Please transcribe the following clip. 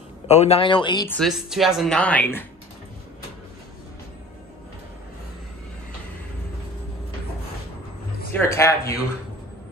0908, so this is 2009. Let's get our cab view.